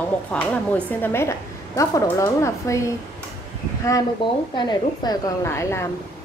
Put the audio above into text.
Một khoảng là 10 cm ạ. Gốc có độ lớn là phi 24, cây này rút về còn lại là.